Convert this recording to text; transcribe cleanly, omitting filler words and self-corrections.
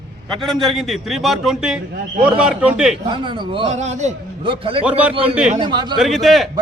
కట్టడం జరిగింది. 3/20, 4/20, 4/20 జరిగితే.